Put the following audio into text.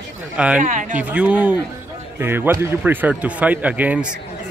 And if you, what do you prefer to fight against?